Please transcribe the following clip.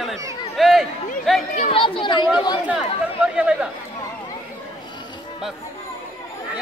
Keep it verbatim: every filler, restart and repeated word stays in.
এই এই। বাস।